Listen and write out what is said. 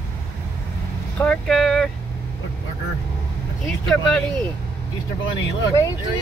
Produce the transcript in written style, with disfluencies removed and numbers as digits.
Parker. Look, Parker. That's Easter Bunny. Easter Bunny, look. Wave to